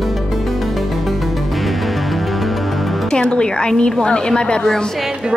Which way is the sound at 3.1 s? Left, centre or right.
Left.